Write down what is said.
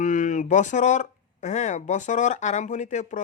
বছৰৰ আৰম্ভণিতে।